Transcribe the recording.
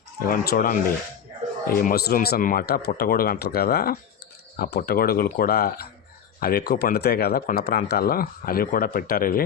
ఇవన్నీ చూడండి, ఈ మష్రూమ్స్ అన్నమాట, పుట్టగొడుగు అంటారు కదా, ఆ పుట్టగొడుగులు కూడా అవి ఎక్కువ పండుతాయి కదా కొండ ప్రాంతాల్లో, అవి కూడా పెట్టారు. ఇవి.